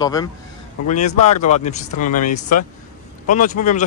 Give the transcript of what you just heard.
Ogólnie jest bardzo ładnie przystrojone miejsce. Ponoć mówią, że